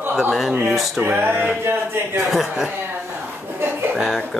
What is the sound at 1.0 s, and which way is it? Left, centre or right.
Music, right.